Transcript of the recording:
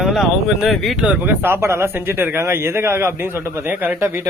அவங்க வந்து வீட்டுல ஒரு பக்கம் சாப்பாடெல்லாம் செஞ்சுட்டு இருக்காங்க. எதுக்காக அப்படின்னு சொல்லிட்டு பாத்தீங்கன்னா கரெக்டா வீட்டை.